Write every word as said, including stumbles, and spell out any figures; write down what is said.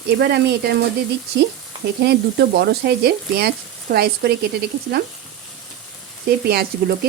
এবার আমি এটার মধ্যে দিচ্ছি এখানে দুটো বড় সাইজের পেঁয়াজ স্লাইস করে কেটে রেখেছিলাম, সেই পেঁয়াজগুলোকে।